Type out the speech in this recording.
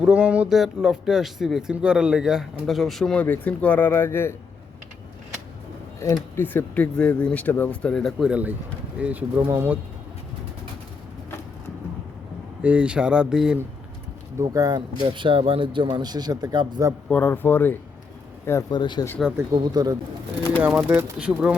শুভ্র মাহমুদের লফটে আসছি ভ্যাকসিন করার লেগা। আমরা সবসময় ভ্যাকসিন করার আগে অ্যান্টিসেপটিক যে জিনিসটা ব্যবস্থা এটা কইরা লাই। এই শুভ্র মাহমুদ এই সারাদিন দোকান ব্যবসা বাণিজ্য মানুষের সাথে কাবজাব করার পরে এরপরে শেষ রাতে কবুতরের এই আমাদের শুভ্র।